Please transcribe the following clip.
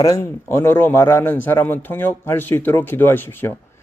다른 언어로 말하는 사람은 통역할 수 있도록 기도하십시오.